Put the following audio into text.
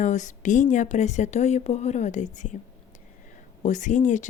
Успіння Пресвятої Богородиці. У східній.